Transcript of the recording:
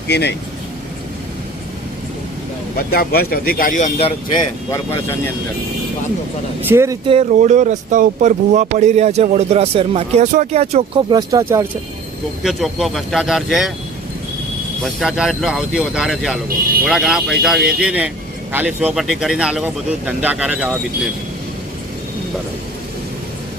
નક્કી નહીં. બધા ભ્રષ્ટ અધિકારીઓ અંદર છે કોર્પોરેશનની અંદર. જે રીતે રોડ રસ્તા ઉપર ભૂવા પડી રહ્યા છે વડોદરા શહેરમાં, કહેશો કે આ ચોખ્ખો ભ્રષ્ટાચાર છે? ચોખ્ખે ચોખ્ખો ભ્રષ્ટાચાર છે. ભ્રષ્ટાચાર એટલો સૌથી વધારે છે. આ લોકો થોડા ઘણા પૈસા વેચીને ખાલી 100 પટ્ટી કરીને આ લોકો બધું ધંધા કરે છે, આવા બિઝનેસ. બરાબર.